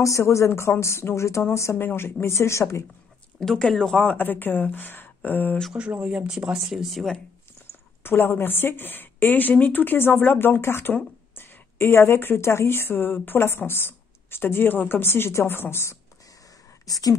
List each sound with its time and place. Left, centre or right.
0.0 s speech: left
1.8 s speech: left
3.3 s speech: centre
4.2 s speech: left
5.8 s speech: centre
8.0 s speech: left
16.8 s speech: left